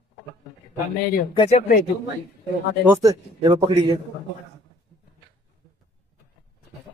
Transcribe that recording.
गजब बेइज्जती। दोस्त ये पकड़ी है।